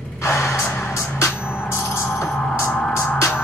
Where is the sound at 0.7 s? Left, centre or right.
Left.